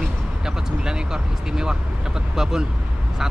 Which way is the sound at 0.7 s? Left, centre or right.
Centre.